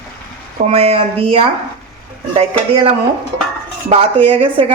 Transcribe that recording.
কমাইয়া দিয়া ডাইকা দিয়ে এলাম, ভাত হইয়া গেছে।